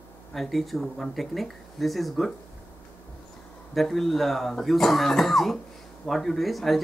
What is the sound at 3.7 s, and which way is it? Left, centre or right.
Speech, centre.